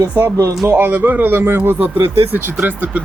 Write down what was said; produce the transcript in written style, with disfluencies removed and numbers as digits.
Для себе, ну але виграли ми його за 3350.